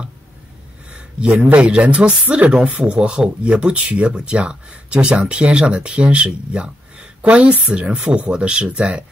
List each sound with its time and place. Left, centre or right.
1.2 s speech: right